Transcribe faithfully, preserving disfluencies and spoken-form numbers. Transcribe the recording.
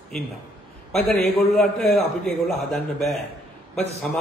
ඉන්නවා. මම හිතන්නේ ඒගොල්ලන්ට අපිට ඒගොල්ලෝ හදන්න බෑ. මම.